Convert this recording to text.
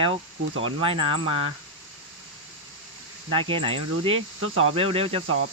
แล้วครูสอนว่ายน้ำมา ได้แค่ไหนมาดูดิทดสอบเร็วๆจะสอบ